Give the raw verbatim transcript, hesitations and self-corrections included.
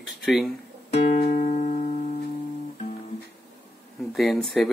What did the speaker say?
String, then seven.